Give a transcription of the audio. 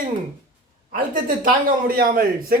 அழுத்தத்தை தாங்க முடியாமல்.